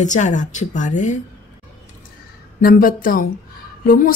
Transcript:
ကြတာဖြစ်ပါတယ်။နံပါတ်3လူမှု